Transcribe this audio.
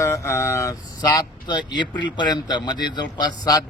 7 एप्रिलपर्यंत म्हणजे जवळपास 7.